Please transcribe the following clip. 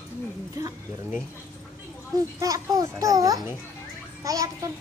Enggak. Jernih. Kayak foto. Sangat jernih. Kayak.